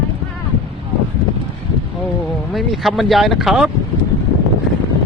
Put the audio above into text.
โอ้ไม่มีคำบรรยายนะครับ